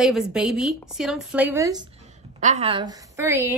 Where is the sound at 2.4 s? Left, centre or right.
Right.